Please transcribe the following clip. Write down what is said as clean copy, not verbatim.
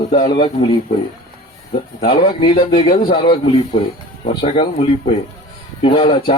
దాళవాకి మునిగిపోయాయి. దాళవాకి నీళ్ళందే కాదు, సారవాకి మునిగిపోయాయి, వర్షాకాలం మునిగిపోయాయి. ఇవాళ.